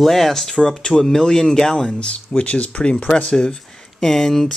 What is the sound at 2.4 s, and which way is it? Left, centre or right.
Speech, left.